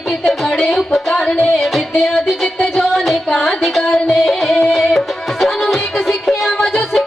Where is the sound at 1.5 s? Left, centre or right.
Centre.